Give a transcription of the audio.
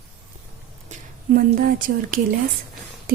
मंद आचेवर केल्यास.